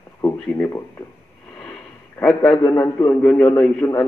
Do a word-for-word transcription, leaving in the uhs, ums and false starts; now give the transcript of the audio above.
Fungsine padha. Hatta donantu nyono ingsun.